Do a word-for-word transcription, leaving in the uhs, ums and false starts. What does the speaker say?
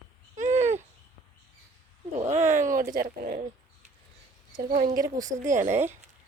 എന്തുവാ അങ്ങോട്ട് ചെറുക്കനെ? ചെറുക്കൻ ഭയങ്കര കുസൃതിയാണേ.